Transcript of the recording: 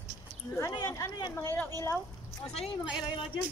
Ano yan? Ano yan? Mga ilaw-ilaw? Oh, sa'yo yung mga ilaw-ilaw dyan.